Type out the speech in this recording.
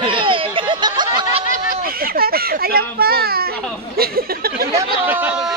Ayan pa. Hello po.